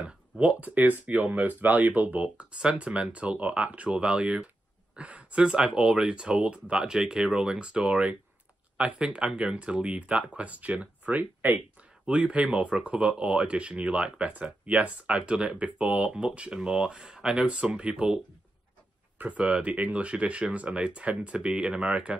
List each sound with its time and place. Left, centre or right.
0.0 s speech: right
12.1 s speech: right
19.1 s speech: right